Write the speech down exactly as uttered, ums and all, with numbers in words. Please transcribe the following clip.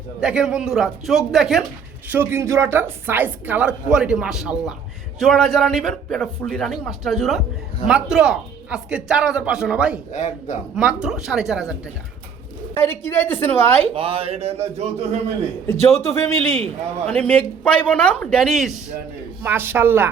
দেখেন বন্ধুরা, চোখ দেখেন, শৌখিন জোড়াটার size, colour, quality মাশাল্লাহ। জোড়াটা যারা নেবেন, এটা fully running master জোড়া, মাত্র আজকে চার হাজার পাঁচশো না ভাই? একদম। মাত্র সাড়ে চার হাজার টাকা। এটা কি যাইতেছেন ভাই? ভাই, এটা হলো যৌথ ফ্যামিলি। যৌথ ফ্যামিলি। হ্যাঁ ভাই। মানে মেঘপাই বনাম ড্যানিশ। ড্যানিশ। মাশাল্লাহ।